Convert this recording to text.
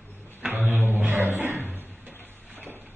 Panią Mochalską.